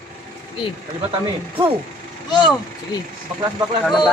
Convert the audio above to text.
Sige. Kalibat kami. Puh! Go! Sige, baklas, baklas, baklas.